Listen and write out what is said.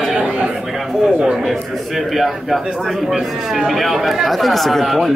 4 Mississippi. I've got 3 Mississippi. Now I think it's a good point.